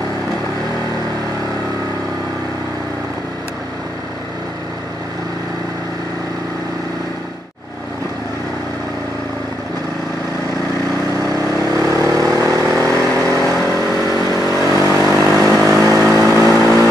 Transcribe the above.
(no speech)